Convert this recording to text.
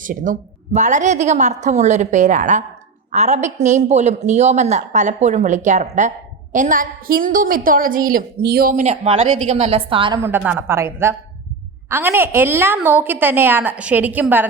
വളരെയധികം അർത്ഥമുള്ളൊരു പേരാണ്. Arabic name പോലും നിയോമെന്ന് പലപ്പോഴും വിളിക്കാറുണ്ട്. എന്നാൽ ഹിന്ദു മിത്തോളജിയിലും നിയോമിന് വളരെയധികം നല്ല സ്ഥാനമുണ്ടെന്നാണ് പറയുന്നത്. അങ്ങനെ എല്ലാം നോക്കി തന്നെയാണ് ശരിക്കും പറഞ്ഞ.